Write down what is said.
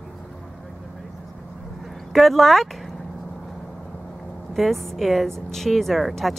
Good luck. This is Cheezer. Touch